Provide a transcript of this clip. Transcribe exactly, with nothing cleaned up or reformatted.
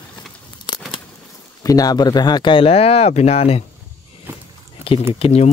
พี่นาบ่ได้ไปหาไก่แล้วพี่นานี่ กินก็กินอยู่.